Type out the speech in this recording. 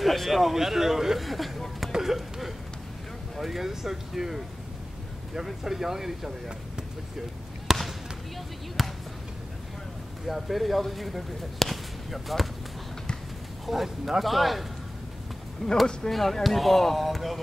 That's probably true. Oh, you guys are so cute. You haven't started yelling at each other yet. Looks good. He yells at you guys. Yeah, Beta yelled at you, then Beta. You got ducked. Nice knuckle. Dive. No spin on any ball.